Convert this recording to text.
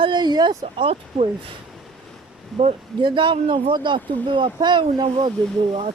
Ale jest odpływ, bo niedawno woda tu była, pełna wody była, a